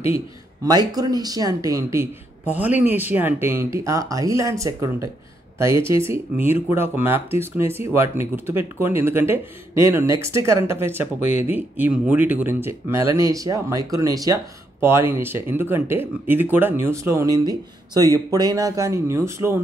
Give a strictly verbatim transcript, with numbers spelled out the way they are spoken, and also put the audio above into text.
ఏంటి మైక్రోనేషియా అంటే ఏంటి, పాలినేషియా అంటే ఏంటి, ఆ ఐలాండ్స్ ఎక్కడుంటాయి. దయచేసి మీరు కూడా ఒక మ్యాప్ తీసుకునేసి వాటిని గుర్తుపెట్టుకోండి. ఎందుకంటే నేను next current affairs చెప్పబోయేది ఈ మూడిటి గురించే, మెలనేషియా, మైక్రోనేషియా, పాలినేషియా. ఎందుకంటే ఇది కూడా న్యూస్లో ఉండింది. సో ఎప్పుడైనా కానీ న్యూస్లో.